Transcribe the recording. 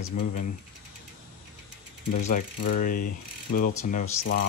is moving. There's like very little to no slop.